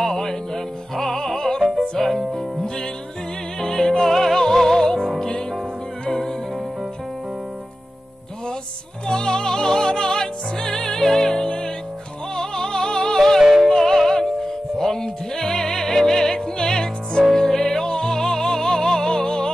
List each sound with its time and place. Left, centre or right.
0.0 s music: centre
3.5 s music: left
9.0 s music: left
13.4 s music: centre
13.7 s music: centre